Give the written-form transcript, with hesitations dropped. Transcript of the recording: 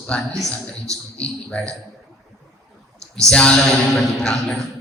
రూపాన్ని సంతరించుకుంది. ఇవాళ విశాలమైనటువంటి ప్రాంగణం.